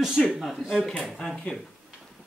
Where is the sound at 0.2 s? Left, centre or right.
Centre.